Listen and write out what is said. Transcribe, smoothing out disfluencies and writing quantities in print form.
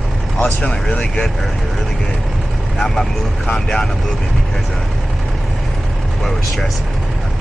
I was feeling really good earlier, really good. Now my mood calmed down a little bit because boy was stressing.